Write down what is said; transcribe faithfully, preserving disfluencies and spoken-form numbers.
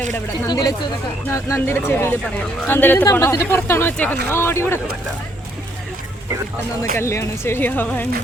ഇവിടെ ഇവിടെ നന്ദിയുടെ നന്ദിയുടെ ചെവിയിൽ പറയാം. നന്ദിരത്ത് പോണോ? അമ്പലത്തിന്റെ പുറത്താണോ വെച്ചേക്കുന്നത്? ഓടി ഇവിടെ. പെട്ടെന്നൊന്ന് കല്യാണം ശരിയാവാൻ.